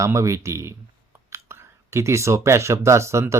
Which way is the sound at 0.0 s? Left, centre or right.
Right.